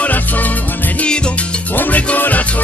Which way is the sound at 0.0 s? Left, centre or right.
Left.